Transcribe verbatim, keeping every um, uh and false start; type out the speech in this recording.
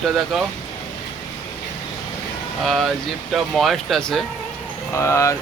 দেখাও, জিভটা ময়েস্ট আছে আর।